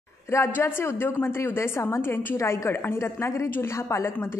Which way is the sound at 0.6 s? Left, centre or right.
Left.